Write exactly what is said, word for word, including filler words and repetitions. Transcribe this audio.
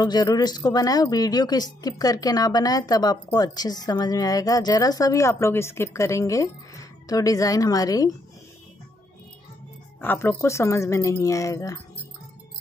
लोग ज़रूर इसको बनाएं और वीडियो को स्किप करके ना बनाएं, तब आपको अच्छे से समझ में आएगा। ज़रा सा भी आप लोग स्किप करेंगे तो डिज़ाइन हमारी आप लोग को समझ में नहीं आएगा।